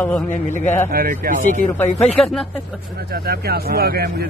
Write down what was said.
वो हमें मिल गया। अरे क्या इसी की रुपई रुपई करना है। सुनना चाहता है, आपके आंसू आ गए हैं मुझे।